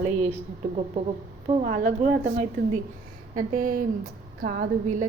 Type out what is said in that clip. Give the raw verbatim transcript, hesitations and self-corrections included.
చేసినట్టు గొప్ప గొప్ప వాళ్ళకు కూడా అర్థమవుతుంది. అంటే కాదు వీళ్ళ.